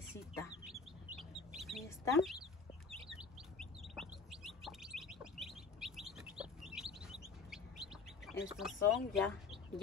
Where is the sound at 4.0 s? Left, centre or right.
Centre.